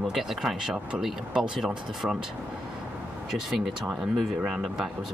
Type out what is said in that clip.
We'll get the crankshaft pulley bolted onto the front, just finger tight, and move it around and backwards.